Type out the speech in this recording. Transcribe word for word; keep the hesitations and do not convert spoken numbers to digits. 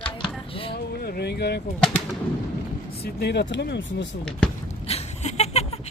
Yeter. Aa, bu ne? Rengarenk olmuş. Sydney'de hatırlamıyor musun nasıldı?